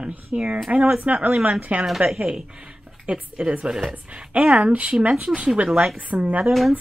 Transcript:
Here. I know it's not really Montana, but hey, it is what it is. And she mentioned she would like some Netherlands.